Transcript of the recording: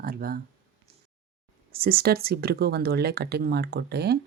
ಅಲ್ವಾ? ಸಿಸ್ಟರ್ಸ್ ಇಬ್ಬರಿಗೂ ಒಂದು ಒಳ್ಳೆ ಕಟ್ಟಿಂಗ್ ಮಾಡಿಕೊಟ್ಟೆ.